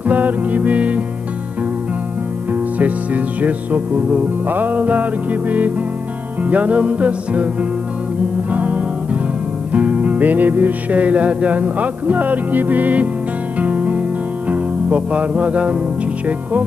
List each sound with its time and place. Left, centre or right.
0.0 s music: right
2.5 s music: right
8.5 s music: right